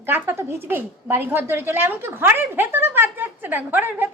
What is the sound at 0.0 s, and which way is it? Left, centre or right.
A woman's voice, right.